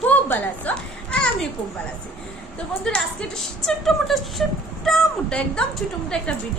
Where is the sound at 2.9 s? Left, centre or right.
Centre.